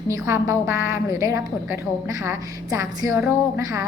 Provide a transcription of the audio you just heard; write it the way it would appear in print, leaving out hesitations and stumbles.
มีความเบาบางหรือได้รับผลกระทบนะคะ จากเชื้อโรคนะคะ